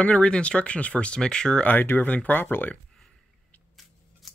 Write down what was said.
I'm going to read the instructions first to make sure I do everything properly.